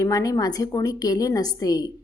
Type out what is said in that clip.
प्रेमाने माझे कोणी केले नसते.